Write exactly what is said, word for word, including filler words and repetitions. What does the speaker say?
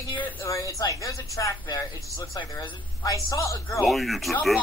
Here, where it's like there's a track there. It just looks like there isn't. I saw a girl Why you jump.